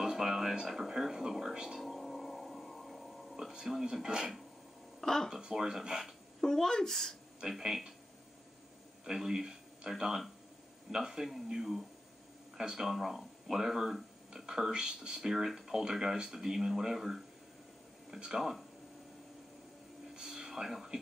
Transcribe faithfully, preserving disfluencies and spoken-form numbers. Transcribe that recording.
Close my eyes, I prepare for the worst. But the ceiling isn't dripping. Oh. The floor isn't wet. For once! They paint. They leave. They're done. Nothing new has gone wrong. Whatever the curse, the spirit, the poltergeist, the demon, whatever, it's gone. It's finally